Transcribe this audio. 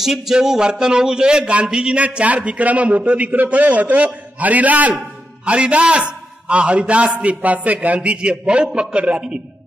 જેવું વર્તન હોવું જોઈએ. ગાંધીજીના ચાર દીકરામાં મોટો દીકરો કયો હતો? હરિલાલ, હરિદાસ. આ હરિદાસની પાસે ગાંધીજીએ બહુ પકડ રાખી.